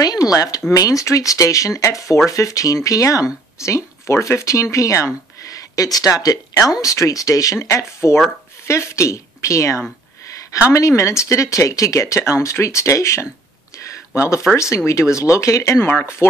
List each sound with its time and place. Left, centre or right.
0.0 s a woman's voice: left
14.3 s speech: left
15.8 s speech: left